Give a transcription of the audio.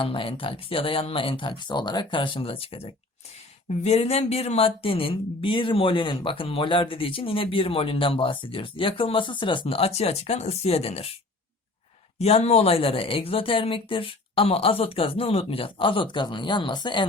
Yanma entalpisi ya da yanma entalpisi olarak karşımıza çıkacak. Verilen bir maddenin bir molünün, bakın molar dediği için yine bir molünden bahsediyoruz. Yakılması sırasında açığa çıkan ısıya denir. Yanma olayları egzotermiktir ama azot gazını unutmayacağız. Azot gazının yanması.